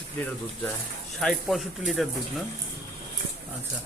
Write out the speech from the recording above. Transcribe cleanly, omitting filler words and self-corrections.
Litre দুধ যায়। 60-65 litre দুধ না? আচ্ছা।